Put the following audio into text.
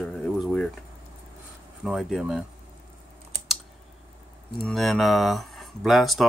It was weird. No idea, man. And then Blast.